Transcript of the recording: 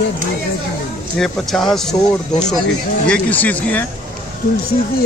ये 50, 100 और 200 की। ये किस चीज़ की है? तुलसी की।